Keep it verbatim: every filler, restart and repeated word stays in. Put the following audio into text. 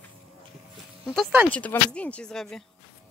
No to stańcie, to wam zdjęcie zrobię.